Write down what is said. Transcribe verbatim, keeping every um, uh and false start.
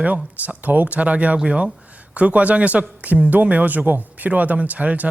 더욱 자라게 하고요. 그 과정에서 김도 메어주고 필요하다면 잘